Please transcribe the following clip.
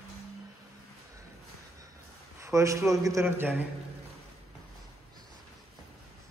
First floor की तरफ जाएं।